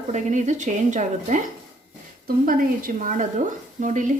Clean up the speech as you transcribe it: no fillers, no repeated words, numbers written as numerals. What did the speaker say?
ಕೂಡ ಇದು ಚೇಂಜ್ ಆಗುತ್ತೆ. ತುಂಬಾ ಈಜಿ ಮಾಡೋದು. ನೋಡಿಲ್ಲಿ.